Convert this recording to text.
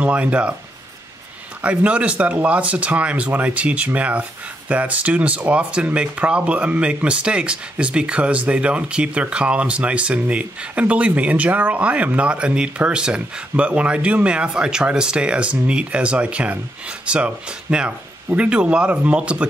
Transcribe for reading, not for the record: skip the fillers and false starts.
Lined up. I've noticed that lots of times when I teach math that students often make mistakes is because they don't keep their columns nice and neat. And believe me, in general, I am not a neat person, but when I do math, I try to stay as neat as I can. So now, we're going to do a lot of multiplication.